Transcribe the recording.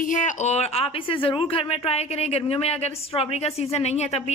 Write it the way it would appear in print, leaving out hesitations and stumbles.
है और आप इसे ज़रूर घर में ट्राई करें। गर्मियों में अगर स्ट्रॉबेरी का सीज़न नहीं है तब भी।